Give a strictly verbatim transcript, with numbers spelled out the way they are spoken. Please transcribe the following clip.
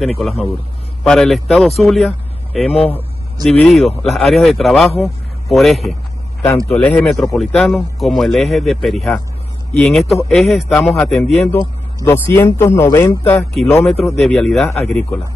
Nicolás Maduro. Para el estado Zulia hemos dividido las áreas de trabajo por eje, tanto el eje metropolitano como el eje de Perijá. Y en estos ejes estamos atendiendo doscientos noventa kilómetros de vialidad agrícola.